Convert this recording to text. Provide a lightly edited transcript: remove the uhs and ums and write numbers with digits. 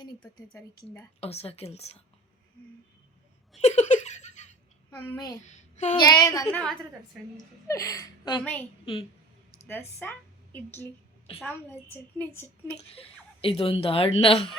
20ನೇ ತಾರೀಕಿಂದ. ಹೊಸ ಕೆಲಸ. ಮಮ್ಮಿ, ಏ ನನ್ನ ಮಾತ್ರ ತೋರಿಸ್ಬೇಡ ಮಮ್ಮಿ. ದೋಸೆ, ಇಡ್ಲಿ, ಸಾಂಬಾರ್, ಚಟ್ನಿ, ಚಟ್ನಿ. ಇದೊಂದು ಹಾಡನ್ನ.